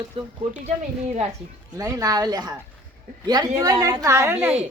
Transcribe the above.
ખોટી જમી નહીં રાશી. નહીં ના આવે લે. હા યાર, જોઈ નહીં, આવ્યો નહીં.